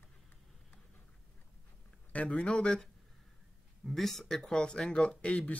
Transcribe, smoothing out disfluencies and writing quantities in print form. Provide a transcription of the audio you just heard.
And we know that this equals angle ABC.